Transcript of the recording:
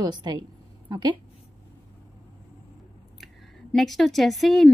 వస్తాయి. Okay, next వచ్చేసి.